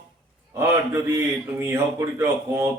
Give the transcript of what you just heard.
আর যদি তুমি ইহাও করিতে অক্ষম।